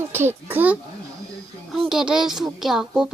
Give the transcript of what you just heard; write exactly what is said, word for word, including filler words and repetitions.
케이크 한 개를 소개하고.